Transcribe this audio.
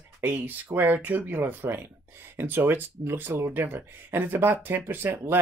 a square tubular frame. And so it looks a little different. And it's about 10% less.